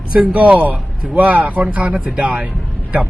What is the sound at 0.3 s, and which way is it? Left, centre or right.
A man's voice, right.